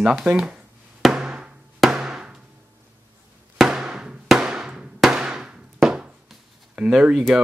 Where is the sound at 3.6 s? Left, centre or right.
Centre.